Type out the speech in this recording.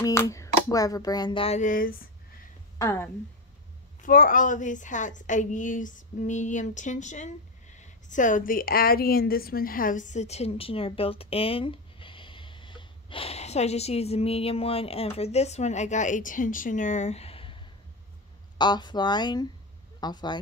Me, whatever brand that is. For all of these hats, I use medium tension. So the Addi in this one has the tensioner built in. So I just use the medium one, and for this one, I got a tensioner offline.